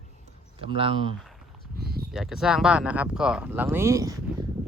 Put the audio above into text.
กำลัง อยากจะสร้างบ้านนะครับ ก็หลังนี้